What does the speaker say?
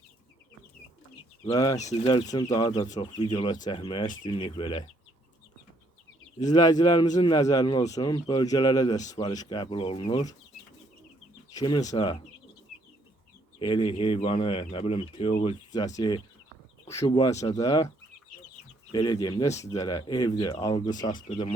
Və sizlər üçün daha da çox videolar çəkməyə üstünlük verək. İzləyicilərimizin nəzərində olsun, bölgələrə də sifariş qəbul olunur. Kiminsə eli, heyvanı, nə bilim, toyuğu, cücəsi, quşu varsa da, belə deyim də sizlərə, evdir, alqı-satqıdır.